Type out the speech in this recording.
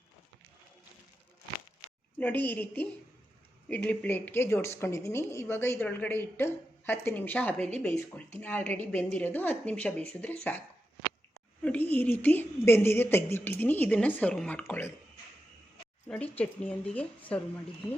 ನೋಡಿ, ಈ ರೀತಿ ಇಡ್ಲಿ ಪ್ಲೇಟ್ಗೆ ಜೋಡಿಸ್ಕೊಂಡಿದ್ದೀನಿ. ಇವಾಗ ಇದರೊಳಗಡೆ ಇಟ್ಟು 10 ನಿಮಿಷ ಹಬೆಯಲ್ಲಿ ಬೇಯಿಸ್ಕೊಳ್ತೀನಿ. ಆಲ್ರೆಡಿ ಬೆಂದಿರೋದು, 10 ನಿಮಿಷ ಬೇಯಿಸಿದ್ರೆ ಸಾಕು. ನೋಡಿ, ಈ ರೀತಿ ಬೆಂದಿದೆ, ತೆಗೆದಿಟ್ಟಿದ್ದೀನಿ. ಇದನ್ನು ಸರ್ವ್ ಮಾಡ್ಕೊಳ್ಳೋದು. ನೋಡಿ, ಚಟ್ನಿಯೊಂದಿಗೆ ಸರ್ವ್ ಮಾಡಿದ್ದೀನಿ.